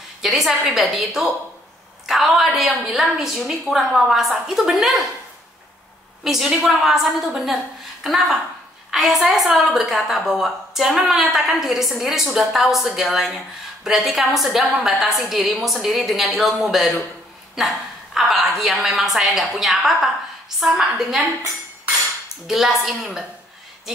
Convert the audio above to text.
Jadi saya pribadi itu, kalau ada yang bilang Miss Yuni kurang wawasan, itu benar. Miss Yuni kurang wawasan itu benar. Kenapa? Ayah saya selalu berkata bahwa jangan mengatakan diri sendiri sudah tahu segalanya. Berarti kamu sedang membatasi dirimu sendiri dengan ilmu baru. Nah, apalagi yang memang saya nggak punya apa-apa. Sama dengan gelas ini, Mbak.